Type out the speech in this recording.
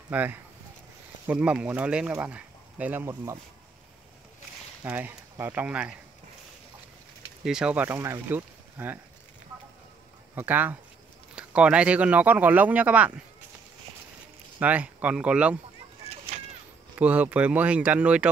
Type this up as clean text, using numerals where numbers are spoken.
Đây, một mầm của nó lên các bạn này. Đây là một mầm. Đây, vào trong này. Đi sâu vào trong này một chút. Đấy. Nó cao. Cỏ này thì nó còn có lông nhá các bạn. Đây, còn có lông. Phù hợp với mô hình chăn nuôi trâu.